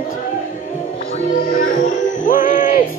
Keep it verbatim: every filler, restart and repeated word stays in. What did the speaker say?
What?